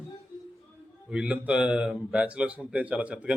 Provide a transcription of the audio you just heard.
వీళ్ళంతా బ్యాచిలర్స్ ఉంటే చాలా చెత్తగా.